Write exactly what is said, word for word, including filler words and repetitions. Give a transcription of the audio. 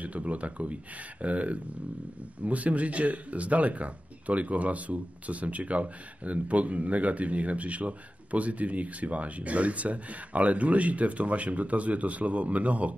Že to bylo takový. Musím říct, že zdaleka tolik ohlasů, co jsem čekal, negativních nepřišlo, pozitivních si vážím velice, ale důležité v tom vašem dotazu je to slovo mnoho.